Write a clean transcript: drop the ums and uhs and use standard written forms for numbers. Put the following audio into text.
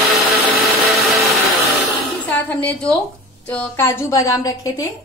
साथ ही साथ हमने जो काजू बादाम रखे थे।